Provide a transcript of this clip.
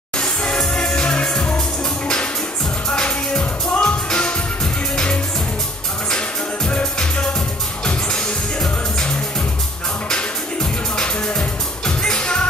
Somebody here, what I want to, even in the same. I'm myself gonna hurt your name. You understand? Now I'm a player, you feel my pain.